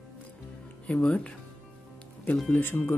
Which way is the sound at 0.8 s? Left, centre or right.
Left.